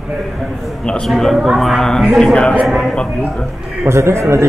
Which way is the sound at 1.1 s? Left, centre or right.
Centre.